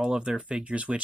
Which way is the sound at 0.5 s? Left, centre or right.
Right.